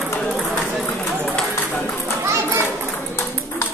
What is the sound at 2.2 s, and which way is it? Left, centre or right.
Children playing, right.